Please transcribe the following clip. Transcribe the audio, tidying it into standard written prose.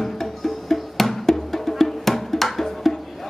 (no speech)